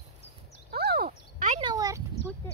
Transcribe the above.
Oh, I know where to put it.